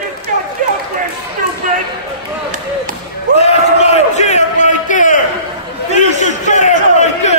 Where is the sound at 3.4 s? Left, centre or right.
Left.